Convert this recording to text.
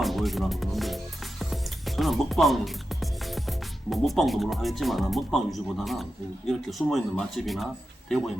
보여주라 그러는데 저는 먹방, 뭐 먹방도 물론 하겠지만 먹방 위주보다는 이렇게 숨어있는 맛집이나 대구의.